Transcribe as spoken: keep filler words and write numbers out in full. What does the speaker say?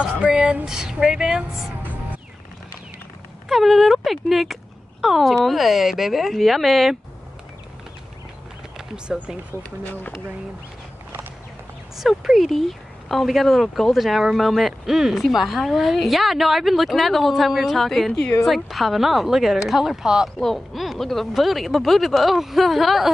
Off-brand Ray-Bans. Having a little picnic. Oh, Chick-fil-A, baby. Yummy. I'm so thankful for no rain. So pretty. Oh, we got a little golden hour moment. Mm. See my highlight? Yeah, no, I've been looking at it the whole time we were talking. Thank you. It's like popping up. Look at her. Color pop. Little, mm, look at the booty. The booty though.